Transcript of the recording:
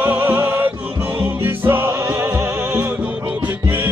Tunungisa.